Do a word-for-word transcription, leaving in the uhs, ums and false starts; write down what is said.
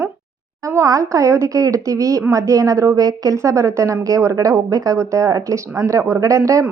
ನಾವು ಹಾಲು ಕಾಯೋದಕ್ಕೆ ಇಡ್ತೀವಿ, ಮಧ್ಯೆ ಏನಾದರೂ ಬೇ ಕೆಲಸ ಬರುತ್ತೆ ನಮಗೆ, ಹೊರಗಡೆ ಹೋಗಬೇಕಾಗುತ್ತೆ. ಅಟ್ಲೀಸ್ಟ್ ಅಂದರೆ ಹೊರಗಡೆ ಅಂದರೆ.